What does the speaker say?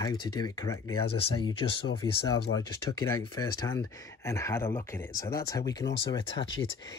How to do it correctly. As I say, you just saw for yourselves, I just took it out first hand and had a look at it. So that's how we can also attach it.